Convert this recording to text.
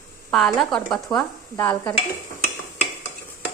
पालक और बथुआ डाल करके।